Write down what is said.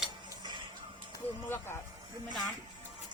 ดูบรรยากาศริมแม่น้ำ